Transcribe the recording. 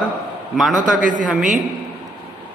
मानवता कैसी हमी।